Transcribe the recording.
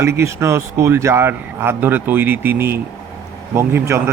Kalikrishna school যার হাত ধরে তৈরি তিনি বঙ্কিমচন্দ্র।